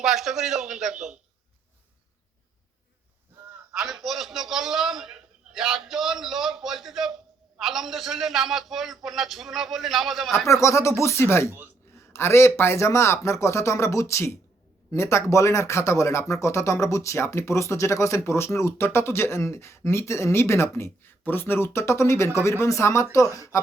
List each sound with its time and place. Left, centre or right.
0.0 s a man's voice: centre
3.8 s a man's voice: centre
10.4 s speech: left